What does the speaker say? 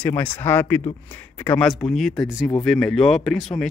Mais rápido, ficar mais bonita, desenvolver melhor, principalmente.